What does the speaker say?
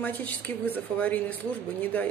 Автоматический вызов аварийной службы не дает.